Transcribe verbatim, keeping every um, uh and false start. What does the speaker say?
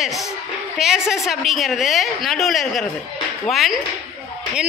Faces அப்படிங்கிறது நடுவில் இருக்கிறது. ஒன். என்ன?